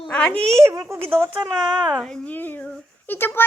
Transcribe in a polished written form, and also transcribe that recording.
아니, 물고기 넣었잖아. 아니에요. 이제.